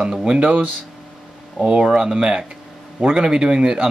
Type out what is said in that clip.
On the Windows or on the Mac. We're going to be doing it on